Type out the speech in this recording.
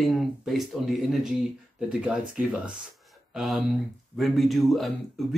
Based on the energy that the guides give us. When we do